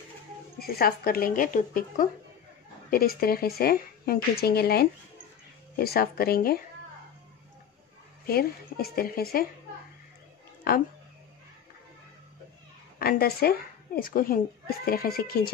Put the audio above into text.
इसे साफ़ कर लेंगे टूथपिक को। फिर इस तरीके से हम खींचेंगे लाइन, फिर साफ़ करेंगे, फिर इस तरीके से। अब अंदर से इसको इस तरीके से खींचेंगे।